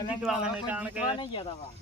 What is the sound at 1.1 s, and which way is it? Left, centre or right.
Speech, centre.